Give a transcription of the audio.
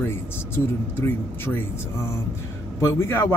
Trades, 2 to 3 trades. But we got.